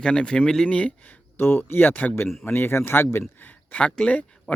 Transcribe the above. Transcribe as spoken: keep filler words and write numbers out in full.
এখানে ফ্যামিলি নিয়ে তো ইয়া থাকবেন, মানে এখানে থাকবেন, থাকলে।